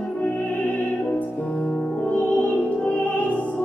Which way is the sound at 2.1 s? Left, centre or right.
Left.